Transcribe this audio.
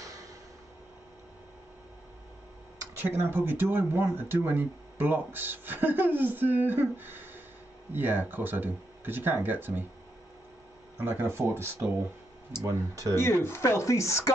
Chicken and Pokey, do I want to do any blocks first? Yeah, of course I do. Because you can't get to me. And I can afford to stall one turn. You filthy scum!